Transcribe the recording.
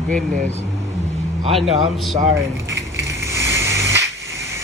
Goodness. I know, I'm sorry.